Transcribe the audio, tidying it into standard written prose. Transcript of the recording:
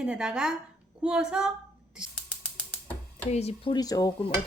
에다가 구워서 저희 집 불이 조금.